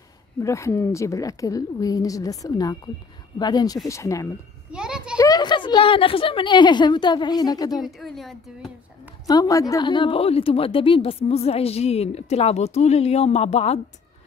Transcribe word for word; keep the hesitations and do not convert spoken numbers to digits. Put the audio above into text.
بنروح نجيب الأكل ونجلس وناكل وبعدين نشوف إيش حنعمل. يا ريت. إيه خجلان، خجلان من إيه؟ متابعينك هدول. بتقولي مؤدبين. آه مؤدبين، أنا بقول أنتم مؤدبين بس مزعجين، بتلعبوا طول اليوم مع بعض.